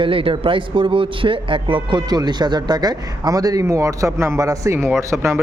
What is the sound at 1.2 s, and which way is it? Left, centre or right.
Speech, right.